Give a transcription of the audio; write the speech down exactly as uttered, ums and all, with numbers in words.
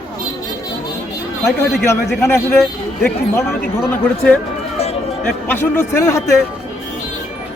পাইকারহাটি গ্রামে, যেখানে আসলে একটি মর্মান্তিক ঘটনা ঘটেছে, এক পাষণ্ড ছেলের হাতে।